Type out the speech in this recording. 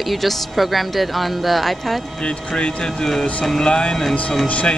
You just programmed it on the iPad? It created some line and some shape.